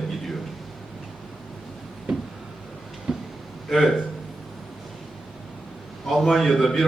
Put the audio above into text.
Gidiyor. Evet. Almanya'da bir